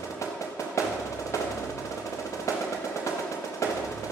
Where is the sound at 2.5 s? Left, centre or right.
Left.